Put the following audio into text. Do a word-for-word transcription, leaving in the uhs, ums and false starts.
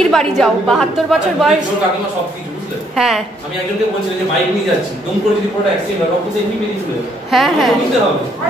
বাড়ি যাও, বাহাত্তর বছর বয়স। কাকিমা সব কিছু বুঝলে। হ্যাঁ, আমি একজনকে বলছিলাম যে বাইক নিয়ে যাচ্ছি, দুম করে যদি পুরোটা অ্যাক্সিডেন্ট হয় রক্ত তো এমনি বেরিয়ে চলে যাবে। হ্যাঁ হ্যাঁ, নিতে হবে।